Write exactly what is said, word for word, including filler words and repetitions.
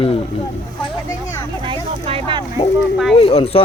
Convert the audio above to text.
อืม ที่ไหนก็ไปบ้านไหนก็ไป โอ้ยอ่อนซ้อน.